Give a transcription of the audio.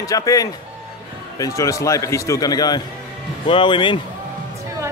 Jump in. Ben's joined us late, but he's still going to go. Where are we, Min?